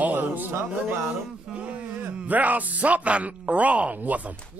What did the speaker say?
There's something wrong with them.